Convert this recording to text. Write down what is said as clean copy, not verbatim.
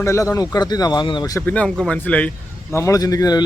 എല്ലാ തവണ ഉക്കടത്തിൽ നിന്നാണ് വാങ്ങുന്നത്. പക്ഷേ പിന്നെ നമുക്ക് മനസ്സിലായി നമ്മൾ ചിന്തിക്കുന്ന ലെവലിൽ.